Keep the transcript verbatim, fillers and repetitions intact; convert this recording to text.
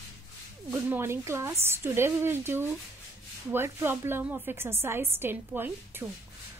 Good morning class. Today we will do word problem of exercise ten point two.